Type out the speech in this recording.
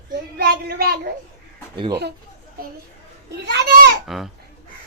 బ్యాగులు బ్యాగు. ఇదిగో. ఇది కాదు. ఆ.